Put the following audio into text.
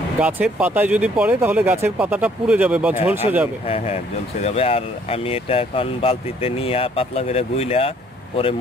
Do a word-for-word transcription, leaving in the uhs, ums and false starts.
গাছের পাতায় যদি পড়ে তাহলে গাছের পাতাটা পুড়ে যাবে বা ঝলসে যাবে। হ্যাঁ হ্যাঁ, ঝলসে যাবে। আর আমি এটা এখন বালতিতে নিয়ে পাতলা করে গুইলা পরে।